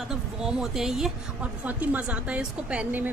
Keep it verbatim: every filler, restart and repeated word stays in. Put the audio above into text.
ज़्यादा वार्म होते हैं ये और बहुत ही मज़ा आता है इसको पहनने में।